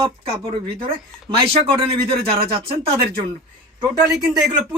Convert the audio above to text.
কাপড়ের ভিতরে, মাইশা কটনের ভিতরে যারা যাচ্ছেন তাদের জন্য টোটালি কিন্তু এগুলো।